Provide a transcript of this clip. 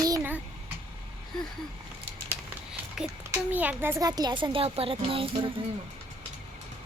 ही ना की तुम्ही एकदाच घातली असेल तेव्हा परत नाही. परत नाही मग.